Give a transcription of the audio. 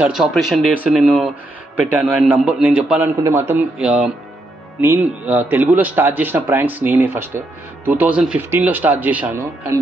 Church operation dates నేను పెట్టాను. And number నేను చెప్పాలనుకుంటే మాత్రం నేను తెలుగులో స్టార్ట్ చేసిన ప్రాంక్స్ నేనే ఫస్ట్ 2015లో స్టార్ట్ చేశాను. అండ్.